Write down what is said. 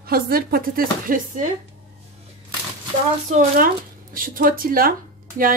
Hazır patates püresi. Daha sonra şu tortilla. Yani.